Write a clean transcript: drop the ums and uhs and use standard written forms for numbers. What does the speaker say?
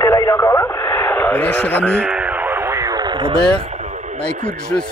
Là, il est encore là? Voilà, cher ami Robert. Bah écoute, je